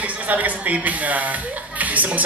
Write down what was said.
Sinasabi ka sa taping na gusto mong